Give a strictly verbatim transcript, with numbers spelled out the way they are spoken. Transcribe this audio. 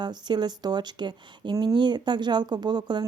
Всі листочки. І мені так жалко було, коли